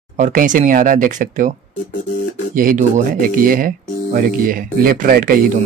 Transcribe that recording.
और कहीं से नहीं आ रहा, देख सकते हो यही दो वो है, एक ये है और एक ये है, लेफ्ट राइट का यही दोनों।